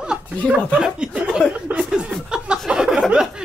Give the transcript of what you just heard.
Тиимэ, да?